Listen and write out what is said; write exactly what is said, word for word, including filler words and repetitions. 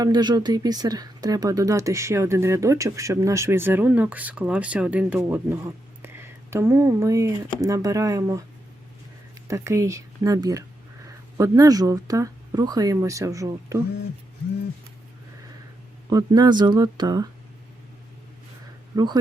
Там, де жовтий бісер, треба додати ще один рядочок, щоб наш візерунок склався один до одного. Тому ми набираємо такий набір. Одна жовта, рухаємося в жовту, одна золота, рухаємося.